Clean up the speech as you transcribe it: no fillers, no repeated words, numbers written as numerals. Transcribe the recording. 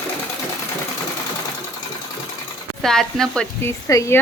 7:25 થઈ.